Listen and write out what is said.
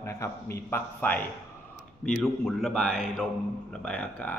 นะครับ มีปลั๊กไฟ มีลูกหมุนระบายลมระบายอากาศ